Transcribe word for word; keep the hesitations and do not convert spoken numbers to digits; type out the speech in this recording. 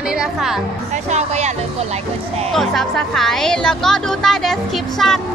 นี่แหละค่ะ ถ้าชอบก็อย่าลืมกดไลค์กดแชร์ กด subscribe แล้วก็ดูใต้ description.